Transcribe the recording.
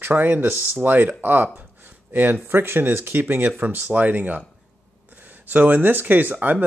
trying to slide up, and friction is keeping it from sliding up. So in this case, I'm